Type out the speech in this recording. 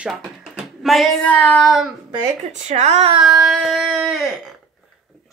Mas Mega big.